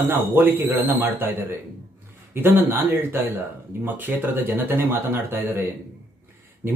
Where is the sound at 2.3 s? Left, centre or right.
Right.